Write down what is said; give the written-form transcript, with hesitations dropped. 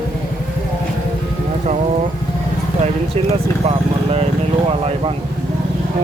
นะเขา ใส่เป็นชิ้นละ10 บาทหมดเลย ไม่รู้อะไรบ้าง